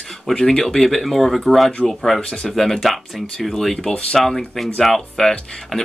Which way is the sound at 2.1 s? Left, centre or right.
Left.